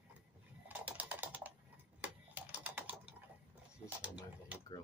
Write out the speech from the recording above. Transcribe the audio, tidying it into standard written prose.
This is how my little girl.